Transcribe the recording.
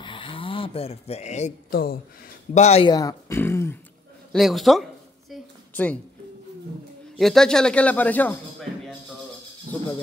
Ah, perfecto. Vaya. ¿Le gustó? Sí. Sí. ¿Y usted, Chele, qué le pareció? Súper bien todo. Súper bien.